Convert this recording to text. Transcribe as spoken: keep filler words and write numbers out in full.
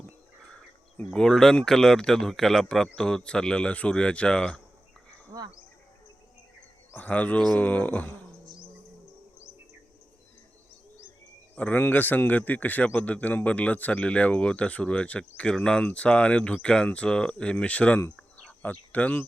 Golden colour त्या धुक्याला प्राप्त होत चाललेला आहे सूर्याच्या. हा जो रंगसंगती कशा पद्धतीनं बदलत चाललेली आहे उगवत्या सूर्याच्या किरणांचा आणि धुक्यांचं हे मिश्रण अत्यंत.